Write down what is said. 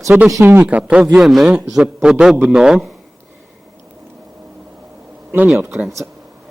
Co do silnika, to wiemy, że podobno, no nie odkręcę.